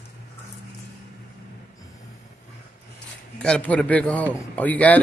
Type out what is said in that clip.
Gotta put a bigger hole. Oh, you got it?